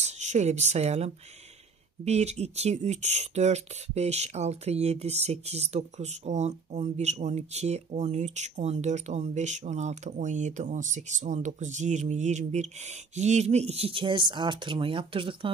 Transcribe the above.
Şöyle bir sayalım. 1, 2, 3, 4, 5, 6, 7, 8, 9, 10, 11, 12, 13, 14, 15, 16, 17, 18, 19, 20, 21, 22 kez artırma yaptırdıktan